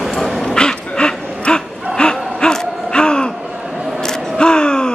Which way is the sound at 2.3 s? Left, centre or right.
Centre.